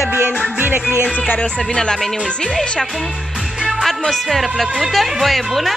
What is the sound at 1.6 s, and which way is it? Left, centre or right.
Speech, centre.